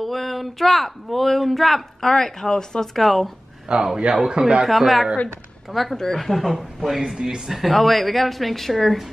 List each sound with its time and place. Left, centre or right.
0.0 s speech: centre
2.0 s speech: centre
3.0 s speech: centre
3.7 s speech: right
4.6 s speech: centre
7.2 s speech: centre
7.7 s speech: centre